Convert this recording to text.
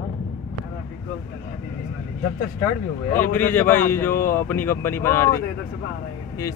दफ्तर स्टार्ट भी हुआ है। ये ब्रिज है भाई जो अपनी कंपनी बना रही है। ये।